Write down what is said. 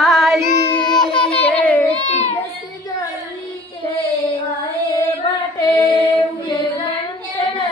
आई।